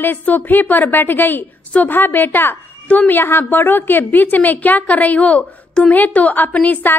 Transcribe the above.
सोफे पर बैठ गई। शोभा बेटा, तुम यहाँ बड़ों के बीच में क्या कर रही हो? तुम्हें तो अपनी।